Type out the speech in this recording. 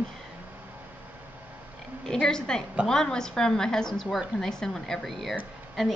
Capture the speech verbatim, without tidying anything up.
Here's the thing. One was from my husband's work, and they send one every year. And the